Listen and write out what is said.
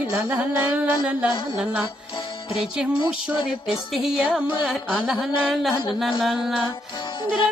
La la la la la la la la. Trecem ușor peste ea, mă, la la la la la la la.